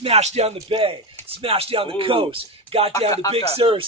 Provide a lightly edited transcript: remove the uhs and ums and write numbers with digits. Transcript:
Smash down the bay, smash down the coast, got down the Big Sur.